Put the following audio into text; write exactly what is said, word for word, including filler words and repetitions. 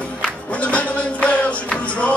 When the mandolins wail, she moves.